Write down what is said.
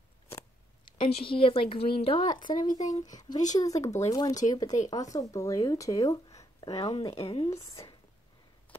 And he has like green dots and everything. I'm pretty sure there's like a blue one too, but they also blue too around the ends.